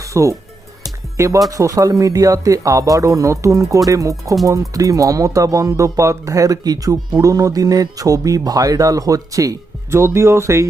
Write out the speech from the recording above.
Show. এবার social মিডিয়াতে আবারও নতুন করে মুখ্যমন্ত্রী মমতা বন্দ্যোপাধ্যায়ের কিছু পুরনো দিনের ছবি ভাইরাল হচ্ছে। যদিও সেই